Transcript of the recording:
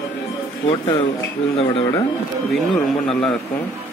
போட்ட உளுந்த வடை விட இது இன்னும் ரொம்ப நல்லா இருக்கும்.